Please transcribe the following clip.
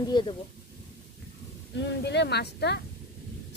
দিয়ে দেবো। নুন দিলে মাছটা।